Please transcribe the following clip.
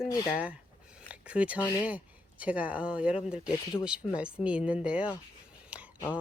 씁니다. 그 전에 제가 여러분들께 드리고 싶은 말씀이 있는데요.